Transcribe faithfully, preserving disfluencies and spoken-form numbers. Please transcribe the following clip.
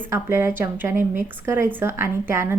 आपल्याला चमच्याने मिक्स करायचं आणि त्यानंतर.